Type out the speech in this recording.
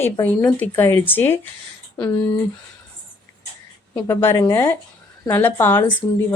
இப்போ இன்னும் திக்காயிடுச்சு. இப்போ பாருங்கள், நல்லா பால் சுண்டி.